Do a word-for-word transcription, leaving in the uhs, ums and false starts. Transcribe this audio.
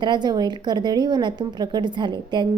क्षेत्राजवळील कर्दळीवनातून प्रकट झाले.